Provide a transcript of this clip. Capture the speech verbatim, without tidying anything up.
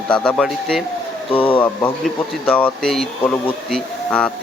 দাদা বাড়িতে। তো ভগ্নিপতির দাওয়াতে ঈদ পরবর্তী।